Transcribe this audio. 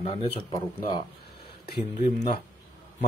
Ania chuan parukna ah thinrimna.